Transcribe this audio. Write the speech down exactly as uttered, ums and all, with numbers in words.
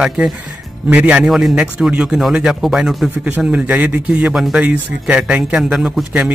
ताकि मेरी आने वाली नेक्स्ट वीडियो की नॉलेज आपको बाय नोटिफिकेशन मिल जाए। देखिए ये बंदा इस टैंक के अंदर में कुछ केमिकल।